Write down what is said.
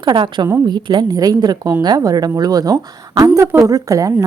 கடாட்சமும் வீட்டில் நிறைந்திருக்கோங்க வருடம் முழுவதும். அந்த பொருட்களை.